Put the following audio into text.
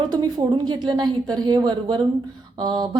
तुम्ही फोडून घेतलं नाही तर हे वरवरून.